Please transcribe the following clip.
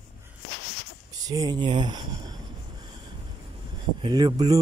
Ксения, люблю.